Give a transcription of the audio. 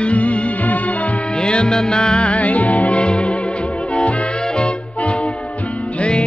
In the night.